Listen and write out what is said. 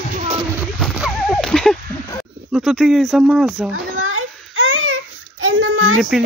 Ну то ти її замазав. А давай. Для.